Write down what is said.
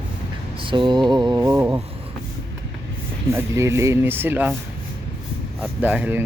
So naglilinis sila at dahil